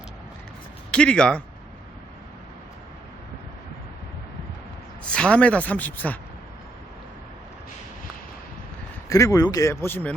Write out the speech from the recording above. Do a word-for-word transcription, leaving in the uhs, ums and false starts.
길이가 사 미터 삼십사. 그리고 요게 보시면.